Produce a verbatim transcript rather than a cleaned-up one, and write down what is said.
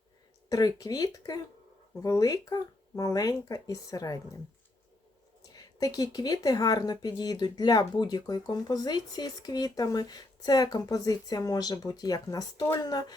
Три квітки, велика, маленька і середня. Такі квіти гарно підійдуть для будь-якої композиції з квітами. Ця композиція може бути як настольна,